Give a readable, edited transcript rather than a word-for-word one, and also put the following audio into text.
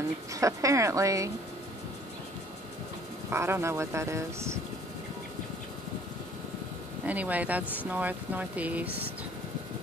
Apparently, I don't know what that is. Anyway, that's north, northeast.